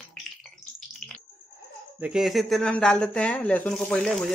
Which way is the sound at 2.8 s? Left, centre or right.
Centre.